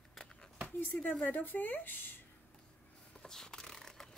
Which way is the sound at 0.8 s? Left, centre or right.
Left.